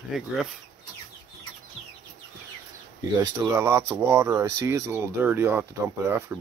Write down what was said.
Hey, Griff. You guys still got lots of water, I see. It's a little dirty. I'll have to dump it after.